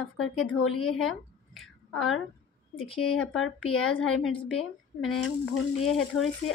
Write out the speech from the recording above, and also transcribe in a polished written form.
साफ करके धो लिए हैं। और देखिए यहाँ पर प्याज हरी मिर्च भी मैंने भून लिए है थोड़ी सी।